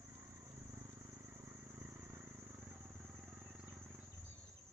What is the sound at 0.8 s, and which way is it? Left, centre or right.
Cricket, right.